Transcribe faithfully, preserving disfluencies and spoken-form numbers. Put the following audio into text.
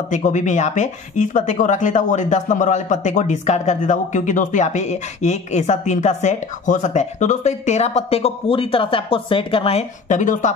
पत्ते को भी मैं यहाँ पे इस पत्ते को रख लेता हूँ और दस नंबर वाले पत्ते को डिस्कार्ड कर देता हूँ, क्योंकि दोस्तों यहाँ पे एक ऐसा तीन का सेट हो सकता है। तो दोस्तों ये तेरह पत्ते को पूरी तरह से आपको सेट करना है, तभी दोस्तों।